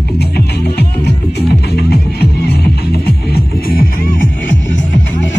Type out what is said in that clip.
(no speech)